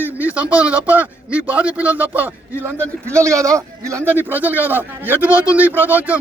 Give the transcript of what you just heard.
మీ సంపదన తప్ప, మీ భార్య పిల్లలు తప్ప, వీళ్ళందరినీ పిల్లలు కాదా? వీళ్ళందరినీ ప్రజలు కాదా? ఎటు పోతుంది ఈ ప్రపంచం?